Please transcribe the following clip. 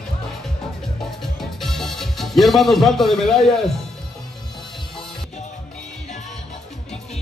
Y hermanos, falta de medallas.